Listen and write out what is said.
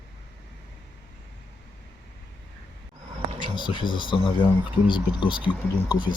Często się zastanawiałem, który z bydgoskich budynków jest